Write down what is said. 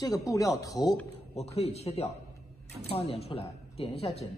这个布料头我可以切掉，放一点出来，点一下剪。